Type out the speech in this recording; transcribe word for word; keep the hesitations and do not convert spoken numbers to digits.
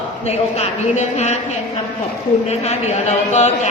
ในโอกาสนี้นะคะแทนคำขอบคุณนะคะ เดี๋ยวเราก็จะ